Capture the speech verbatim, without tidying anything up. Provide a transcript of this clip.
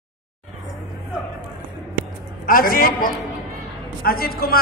Ajit Ajit Kumar.